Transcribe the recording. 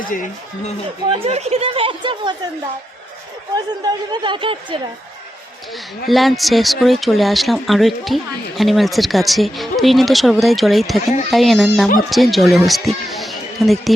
প্রচুর খিদে পেয়েছে পছন্দ জন্য তাকাচ্ছে না। লাঞ্চ শেষ করেই চলে আসলাম আরও একটি অ্যানিমালসের কাছে। তো ইনি তো সর্বদাই জলেই থাকেন, তাই এনার নাম হচ্ছে জলহস্তি। দেখতেই।